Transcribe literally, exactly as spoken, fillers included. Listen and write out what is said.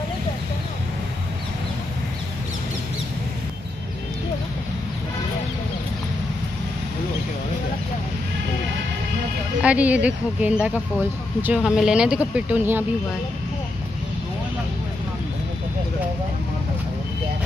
अरे ये देखो गेंदा का फूल जो हमें लेना है। देखो पिटूनिया भी हुआ है।